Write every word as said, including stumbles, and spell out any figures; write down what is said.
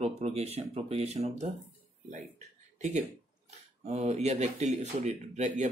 Propagation propagation of the light, ठीक है, या रेक्टिल सॉरी या।